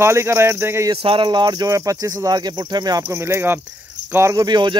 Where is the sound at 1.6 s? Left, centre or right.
Right.